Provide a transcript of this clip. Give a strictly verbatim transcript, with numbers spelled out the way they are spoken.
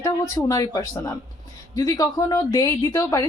এটা হচ্ছে ওনারই পার্সোনাল। যদি কখনো দেই, দিতেও পারি।